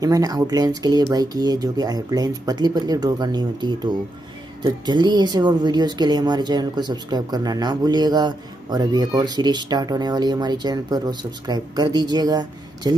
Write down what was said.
ये मैंने आउटलाइंस के लिए बाई की है, जो कि आउटलाइंस पतली पतली ड्रॉ करनी होती है। तो जल्दी ऐसे और वीडियोस के लिए हमारे चैनल को सब्सक्राइब करना ना भूलिएगा। और अभी एक और सीरीज स्टार्ट होने वाली है हमारे चैनल पर, वो सब्सक्राइब कर दीजिएगा। जल्दी।